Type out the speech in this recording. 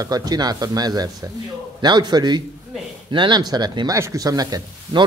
Csináltad már ezerszer. Nehogy fölülj. Mi? Ne, nem szeretném, esküszöm neked.